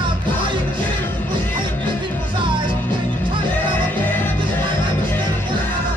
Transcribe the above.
All you can see was hate in people's eyes, and you try to tell them, and they just can't understand one another.